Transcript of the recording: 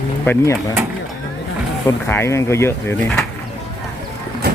ไปเงียบนะ คนขายแม่งก็เยอะเดี๋ยวนี้